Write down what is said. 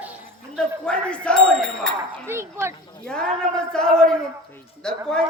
இந்த குழந்தை சாவடிக்கணுமா? ஏன் நம்ம சாவடிக்கணும்? இந்த குழந்தை?